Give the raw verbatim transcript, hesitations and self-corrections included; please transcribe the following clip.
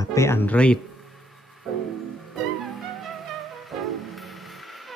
P Android.